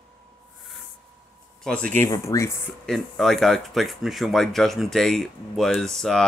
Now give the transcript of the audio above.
Plus, it gave a brief explanation why Judgment Day was